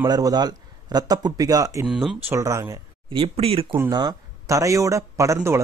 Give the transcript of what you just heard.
மலர்வதால் இரத்த புட்பிகா என்னும் சொல்றாங்க. இது எப்படி இருக்கும்னா தரையோட படர்ந்து.